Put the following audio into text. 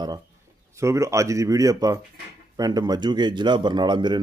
سو ویرو، اج دی ویڈیو آپاں پنڈ مجوکے، ضلع برنالہ، میرے۔